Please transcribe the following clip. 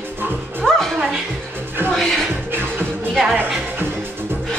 Come on. Come on. You got it.